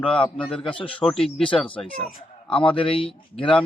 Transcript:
আমরা আপনাদের কাছে সঠিক বিচার চাই স্যার। আমাদের এই গ্রাম।